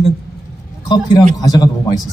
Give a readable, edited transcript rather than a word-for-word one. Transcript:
커피랑 과자가 너무 맛있었어요.